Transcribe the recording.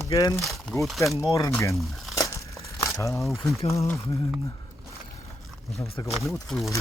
Morgen, guten Morgen. Kaufen, kaufen. Można by z tego ładny utwór ułożyć.